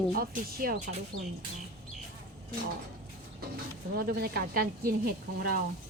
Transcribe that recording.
Official ค่ะทุกคนค่ะ ก็ เดี๋ยวเราดูบรรยากาศการกินเห็ดของเรา